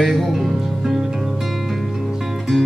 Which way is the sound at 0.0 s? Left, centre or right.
Centre.